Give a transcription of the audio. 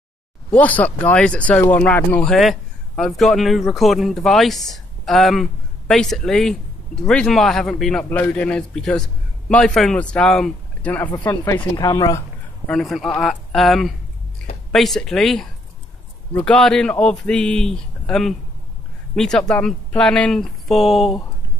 What's up guys, it's 01 Radnor here. I've got a new recording device. Basically, the reason why I haven't been uploading is because my phone was down, I didn't have a front-facing camera or anything like that. Basically, regarding of the meetup that I'm planning for